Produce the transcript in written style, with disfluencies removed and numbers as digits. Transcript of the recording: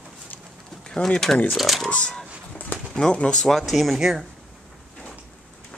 County Attorney's Office. Nope, no SWAT team in here.